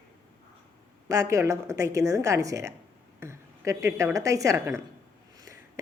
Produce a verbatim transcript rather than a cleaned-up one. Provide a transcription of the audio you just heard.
ബാക്കിയുള്ള തയ്ക്കുന്നതും കാണിച്ചു തരാം. കെട്ടിട്ടവിടെ തയ്ച്ചിറക്കണം.